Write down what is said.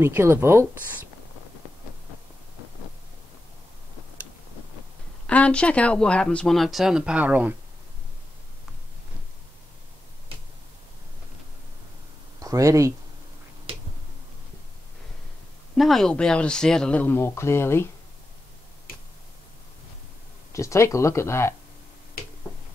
Kilovolts. And check out what happens when I turn the power on. Pretty. Now you'll be able to see it a little more clearly. Just take a look at that.